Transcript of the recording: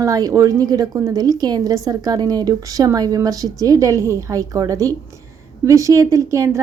ഒഴിഞ്ഞുകിടക്കുന്നതിൽ കേന്ദ്ര സർക്കാരിനെ രൂക്ഷമായി വിമർശിച്ച് ഡൽഹി ഹൈക്കോടതി. വിഷയത്തിൽ കേന്ദ്ര